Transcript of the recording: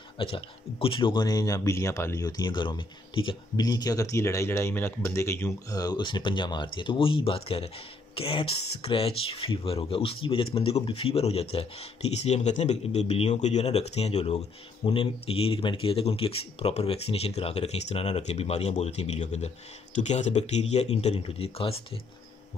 अच्छा, कुछ लोगों ने ना बिल्लियाँ पाली होती हैं घरों में, ठीक है। बिल्ली क्या करती है, लड़ाई लड़ाई में ना बंदे का यूँ उसने पंजा मार दिया, तो वही बात कह रहा है, cat scratch fever हो गया, उसकी वजह से बंदे को फीवर हो जाता है, ठीक। इसलिए हम कहते हैं बिल्लियों को जो है ना रखते हैं जो लोग, उन्हें यही रिकमेंड किया जाता है कि उनकी प्रॉपर वैक्सीनेशन करा के रखें, इस तरह ना रखें, बीमारियाँ बहुत होती हैं बिल्लियों के अंदर। तो क्या होता है, bacteria inter into the cast है।